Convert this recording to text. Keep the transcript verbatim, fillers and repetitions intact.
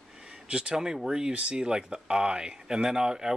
Just tell me where you see like the eye, and then I, I